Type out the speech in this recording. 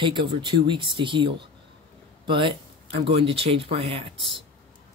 Take over 2 weeks to heal. But I'm going to change my hats.